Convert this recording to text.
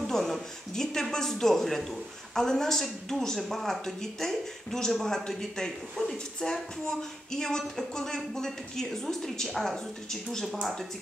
Кордоном, діти без догляду. Але наших дуже багато дітей ходить в церкву. І от коли були такі зустрічі, а зустрічі дуже багато.